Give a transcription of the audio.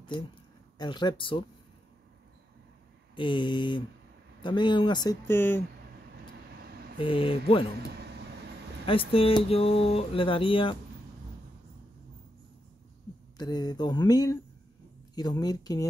El Repsol también es un aceite bueno. A este yo le daría entre 2000 y 2500.